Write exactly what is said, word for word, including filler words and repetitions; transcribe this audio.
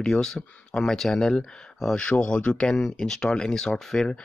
Videos on my channel uh, show how you can install any software.